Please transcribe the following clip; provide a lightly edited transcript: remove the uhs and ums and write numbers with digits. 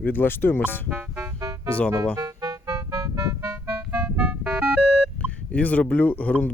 Відлаштуємось заново. І зроблю ґрунт.